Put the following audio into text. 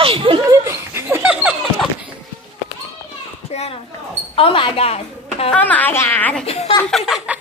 Brianna. Oh my god. Oh my god.